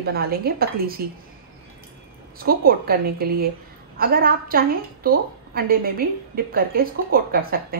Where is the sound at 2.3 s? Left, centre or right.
Right.